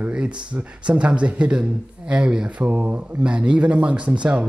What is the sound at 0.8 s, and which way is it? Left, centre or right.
Speech, right.